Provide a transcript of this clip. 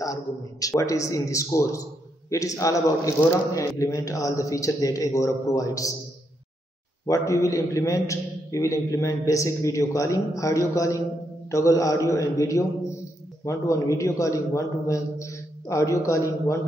Argument. What is in this course? It is all about Egora and implement all the features that Egora provides. What we will implement? We will implement basic video calling, audio calling, toggle audio and video, one-to-one video calling, one-to-one audio calling,